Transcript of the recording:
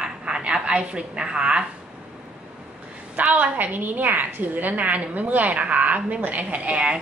ผ่านแอป iFlix นะคะ เจ้า iPad mini เนี่ยถือนานๆเนี่ยไม่เมื่อยนะคะ ไม่เหมือน iPad Air.